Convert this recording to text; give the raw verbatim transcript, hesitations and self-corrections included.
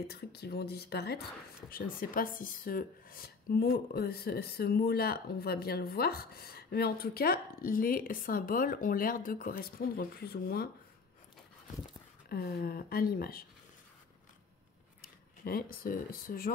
Trucs qui vont disparaître. Je ne sais pas si ce mot, euh, ce, ce mot-là, on va bien le voir. Mais en tout cas, les symboles ont l'air de correspondre plus ou moins euh, à l'image. Ce, ce genre.